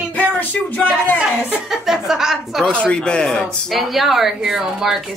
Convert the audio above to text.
Parachute driving ass. That's how I talk. Grocery bags. And y'all are here on Marcus.